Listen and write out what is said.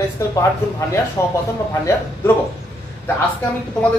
Scale part গুণ vernier সমপাতন বা vernier ধ্রুবক। তা আজকে আমি একটু তোমাদের